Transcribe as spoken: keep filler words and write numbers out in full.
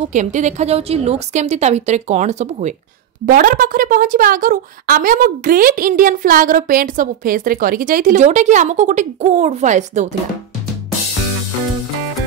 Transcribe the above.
କେମିତି ଦେଖାଯାଉଛି, ଲୁକ୍ସ କେମିତି, ତା ଭିତରେ କ'ଣ ସବୁ ହୁଏ। ବର୍ଡର ପାଖରେ ପହଞ୍ଚିବା ଆଗରୁ ଆମେ ଆମ ଗ୍ରେଟ୍ ଇଣ୍ଡିଆନ୍ ଫ୍ଲାଗର ପେଣ୍ଟ ସବୁ ଫେସ୍ରେ କରିକି ଯାଇଥିଲୁ, ଯୋଉଟାକି ଆମକୁ ଗୋଟେ ଗୁଡ୍ ଭାଇବ୍ସ ଦଉଥିଲା।